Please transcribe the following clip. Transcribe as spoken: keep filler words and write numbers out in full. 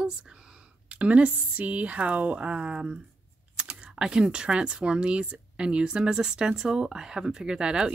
I'm gonna see how um, I can transform these and use them as a stencil. I haven't figured that out.